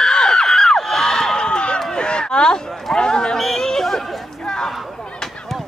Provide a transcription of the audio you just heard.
I've never.